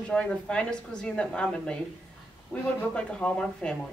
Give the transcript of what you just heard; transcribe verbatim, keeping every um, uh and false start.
Enjoying the finest cuisine that Mom had made, we would look like a Hallmark family.